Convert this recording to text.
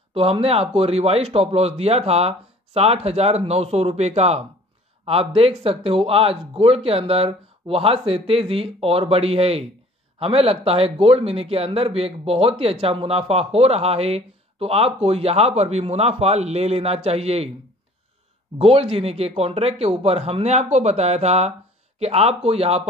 तो हमने आपको revise stop loss दिया था 60,900 रुपये का। आप देख सकते हो आज गोल्ड के अंदर वहां से तेज़ी और बढ़ी है। हमें लगता है गोल्ड मिनी के अंदर भी एक बहुत ही अच्छा मुनाफा हो रहा है, तो आपको यहाँ पर भी मुनाफा ले लेना चाहिए। गोल्ड जीनी के कॉन्ट्रैक्ट के ऊपर हमने आपको बताया था कि आपको यहाँ।